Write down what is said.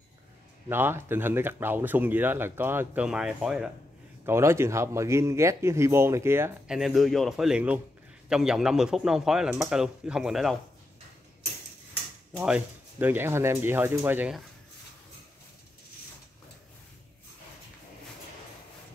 Đó, tình hình nó gật đầu nó sung gì đó là có cơ may phối rồi đó. Còn nói trường hợp mà gin ghét với hibo này kia, anh em đưa vô là phối liền luôn. Trong vòng 50 phút nó không phối là anh bắt ra luôn, chứ không cần để lâu. Rồi, đơn giản hơn anh em vậy thôi chứ không phải chẳng á.